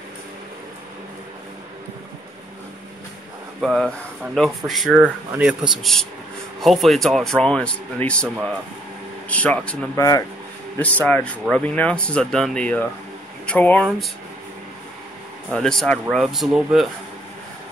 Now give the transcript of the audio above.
But I know for sure I need to put some, hopefully it's all drawn. I need some shocks in the back. This side's rubbing now since I've done the control arms. This side rubs a little bit.